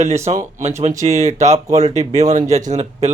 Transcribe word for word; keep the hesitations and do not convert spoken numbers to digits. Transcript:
చేసాం. మంచి మంచి టాప్ క్వాలిటీ భీమవరం జాతి చెందిన పిల్ల.